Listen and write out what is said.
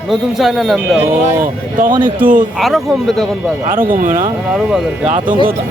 নতুন চায়না নামবে। ও, তখন একটু আরো কমবে তখন বাজার। আরো কমবে না? আরো বাজার। আতঙ্ক।